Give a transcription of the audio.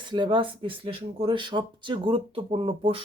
Syllabus বিশ্লেষণ করে সবচেয়ে গুরুত্বপূর্ণ প্রশ্ন।